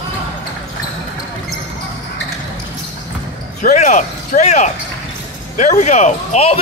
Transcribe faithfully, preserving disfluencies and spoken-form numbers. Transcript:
Straight up, straight up. There we go. All the